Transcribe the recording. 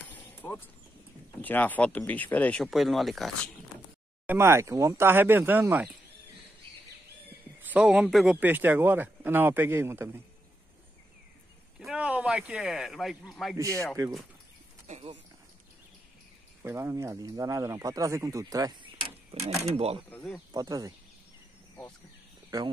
Outro. Vou tirar uma foto do bicho. Pera aí, deixa eu pôr ele no alicate. Aí, Mike, o homem tá arrebentando, Mike. Só o homem pegou peixe até agora. Não, eu peguei um também. Que não, Mike. Mike. Ixi, pegou. Foi lá na minha linha. Não dá nada não. Pode trazer com tudo, traz. Depois nós desembola. Pode trazer? Pode trazer. Oscar. É um.